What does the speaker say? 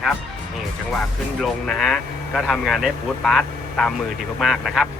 ครับนี่จังหวะขึ้นลงนะฮะก็ทำงานได้ปูดปาร์ตตามมือดีมากๆนะครับ